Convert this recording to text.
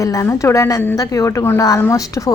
వెళ్ళాను. చూడండి ఎంత క్యూట్గా ఉందో. ఆల్మోస్ట్.